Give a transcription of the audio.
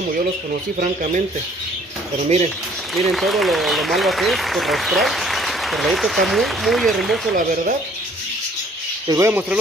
Como yo los conocí, francamente. Pero miren, miren todo lo malo que es por rostral. Por ladito está muy, muy hermoso, la verdad. Les voy a mostrar.